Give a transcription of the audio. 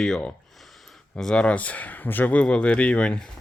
Зараз вже вивели рівень.